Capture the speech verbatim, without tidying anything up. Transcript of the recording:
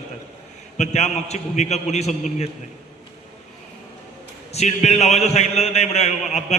पण त्यामागची भूमिका कोणी समजून घेत नाही. सीट बेल्ट लावायचं सांगितलं तर नाही, म्हणजे अपघात.